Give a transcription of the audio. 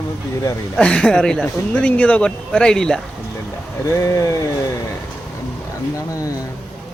തീരെ അറിയില്ല. അറിയില്ല. ഒന്ന് തിങ്ക് ചെയ്തോ, ഒരു ഐഡിയ ഇല്ല. ഇല്ലില്ല. ഒരു എന്താണ്?